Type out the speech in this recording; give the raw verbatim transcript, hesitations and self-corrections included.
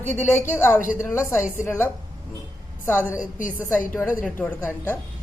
ഇതിലേക്ക് ആവശ്യത്തിനുള്ള സൈസിലുള്ള സാധന പീസസ് ആയിട്ട് വേണം ഇതിലിട്ട് കൊടുക്കാൻ കേട്ടോ.